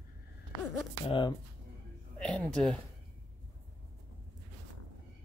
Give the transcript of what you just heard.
And